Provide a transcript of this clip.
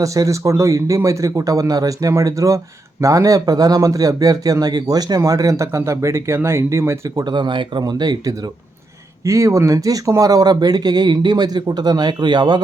ಸೇರಿಸಿಕೊಂಡು ಇಂಡಿ ಮೈತ್ರಿಕೂಟವನ್ನು ರಚನೆ ಮಾಡಿದ್ರು. ನಾನೇ ಪ್ರಧಾನಮಂತ್ರಿ ಅಭ್ಯರ್ಥಿಯನ್ನಾಗಿ ಘೋಷಣೆ ಮಾಡಿರಿ ಅಂತಕ್ಕಂಥ ಬೇಡಿಕೆಯನ್ನು ಇಂಡಿ ಮೈತ್ರಿಕೂಟದ ನಾಯಕರ ಮುಂದೆ ಇಟ್ಟಿದ್ದರು. ಈ ಒಂದು ನಿತೀಶ್ ಕುಮಾರ್ ಅವರ ಬೇಡಿಕೆಗೆ ಇಂಡಿ ಮೈತ್ರಿಕೂಟದ ನಾಯಕರು ಯಾವಾಗ